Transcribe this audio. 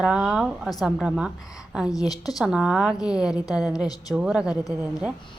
ಸಂಭ್ರಮ. ಎಷ್ಟು ಚೆನ್ನಾಗಿ ಹರಿತಾ ಇದೆ ಅಂದರೆ, ಎಷ್ಟು ಜೋರಾಗಿ ಹರಿತಿದೆ ಅಂದರೆ.